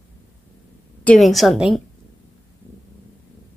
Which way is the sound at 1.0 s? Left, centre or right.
Centre.